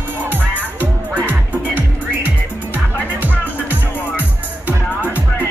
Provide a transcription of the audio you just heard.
Rat, rat is greeted not by Miss Rose at the door, but our friend.